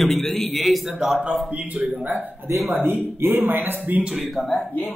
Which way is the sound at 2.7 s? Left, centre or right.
Right.